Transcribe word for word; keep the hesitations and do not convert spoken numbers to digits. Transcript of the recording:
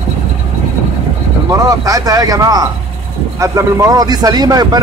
المرارة بتاعتها يا جماعة، قبل ما المرارة دي سليمة يبقى.